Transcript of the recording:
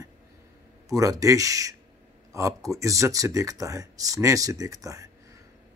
पूरा देश आपको इज्जत से देखता है, स्नेह से देखता है।